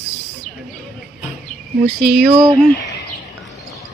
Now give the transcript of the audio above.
Museum.